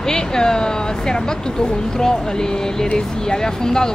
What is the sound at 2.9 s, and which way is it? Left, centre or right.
Speech, centre.